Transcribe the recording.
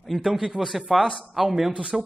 Então o que que você faz? Aumenta o seu